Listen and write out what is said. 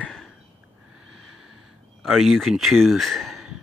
Or you can choose.